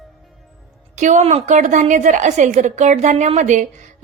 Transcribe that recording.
किंवा मग कडधान्य जर असेल तर कडधान्यामध्ये.